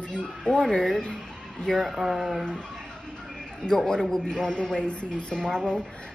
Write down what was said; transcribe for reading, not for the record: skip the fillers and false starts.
If you ordered, your order will be on the way to you tomorrow.